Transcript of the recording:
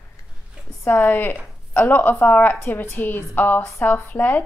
So a lot of our activities are self-led.